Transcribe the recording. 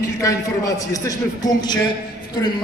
Kilka informacji. Jesteśmy w punkcie, w którym